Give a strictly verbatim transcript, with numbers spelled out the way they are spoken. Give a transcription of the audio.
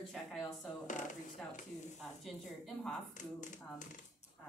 Check, I also uh, reached out to uh, Ginger Imhoff, who um,